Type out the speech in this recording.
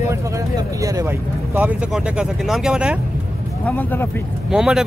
वगैरह सब क्लियर है भाई, तो आप इनसे कांटेक्ट कर सकते हैं। नाम क्या बताया? मोहम्मद रफ़ी। मोहम्मद।